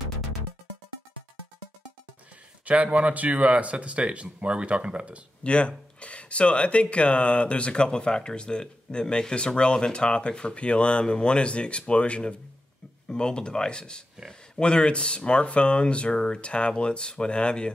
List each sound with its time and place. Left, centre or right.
2.6 s speech: right
5.4 s speech: left